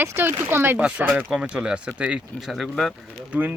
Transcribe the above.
প্রাইসটাও একটু কমাই দিচ্ছে। 500 টাকা কমে চলে আসছে। তো এই শাড়িগুলোর টুইন।